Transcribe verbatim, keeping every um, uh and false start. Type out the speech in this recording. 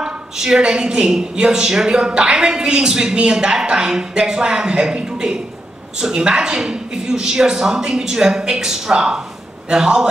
shared anything. You have shared your time and feelings with me at that time. That's why I am happy today. So imagine if you share something which you have extra, then how